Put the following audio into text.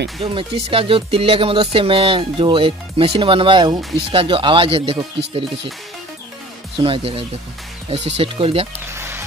जो मैचिस का जो तिलिया के मदद से मैं जो एक मशीन बनवाया हूँ, इसका जो आवाज़ है देखो किस तरीके से सुनाई दे रहा है। देखो ऐसे सेट कर दिया।